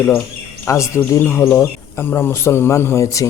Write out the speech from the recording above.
আজ দুদিন হলো আমরা মুসলমান হয়েছি।